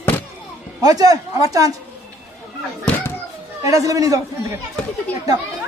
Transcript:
হয়েছে, আবার চান্স। এটা জিলেবি নিয়ে যাও এখান থেকে। একটা।